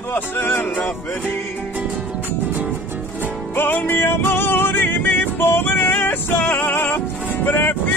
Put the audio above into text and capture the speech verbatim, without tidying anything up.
Hacerla feliz. Con mi amor y mi pobreza, prefiero.